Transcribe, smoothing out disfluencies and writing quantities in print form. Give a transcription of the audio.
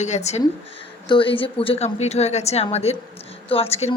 গেছেন। তো এই যে পুজো কমপ্লিট হয়ে গেছে আমাদের। তো আজকের।